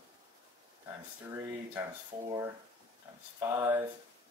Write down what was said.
Times 3, times 4, times 5.